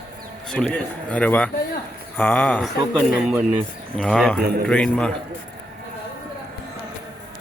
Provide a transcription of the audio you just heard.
શું અરે વાહ, હા. ટોકન નંબર ને. હા, ટ્રેનમાં.